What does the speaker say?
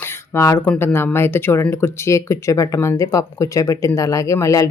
ఆడుకుంటుంది అమ్మాయి అయితే. చూడండి, కుర్చీ ఎక్కి కూర్చోబెట్టమంది, పాపం కూర్చోబెట్టింది. అలాగే మళ్ళీ.